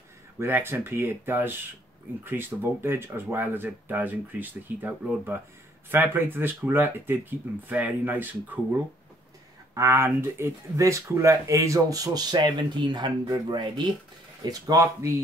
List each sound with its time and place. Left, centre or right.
0.4 s speech: right
9.8 s speech: right
14.4 s speech: right